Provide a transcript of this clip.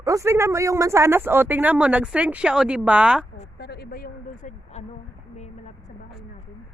Rose, tingnan mo yung mansanas, oh. Tingnan mo, nag-shrink siya, oh, di ba? Oh, pero iba yung doon sa ano, may malapit sa bahay natin.